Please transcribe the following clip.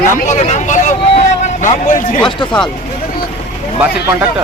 নাম বলছি। অষ্টসাল। বাসের কন্ট্রাক্টর।